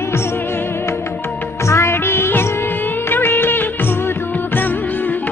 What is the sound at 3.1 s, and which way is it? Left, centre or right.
Music of bollywood, left.